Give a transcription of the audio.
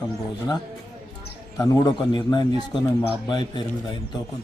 రోజున తను కూడా ఒక నిర్ణయం తీసుకొని మా అబ్బాయి పేరు మీద ఎంతో కొంత.